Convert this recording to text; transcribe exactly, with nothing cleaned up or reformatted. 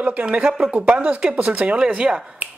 Lo que me deja preocupando es que pues el señor le decía,